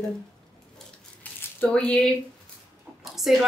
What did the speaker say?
तो ये।